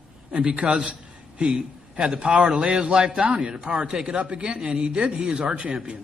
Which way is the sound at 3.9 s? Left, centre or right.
Right.